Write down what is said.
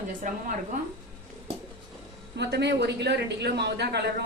கொஞ்சம் சிரமமாக இருக்கும். மொத்தமே 1 கிலோ 2 கிலோ மாவு தான் கலரும்.